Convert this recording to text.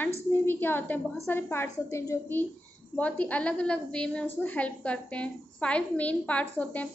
Plants में भी क्या होते हैं, बहुत सारे पार्ट्स होते हैं जो कि बहुत ही अलग अलग वे में उसको हेल्प करते हैं। 5 मेन पार्ट्स होते हैं।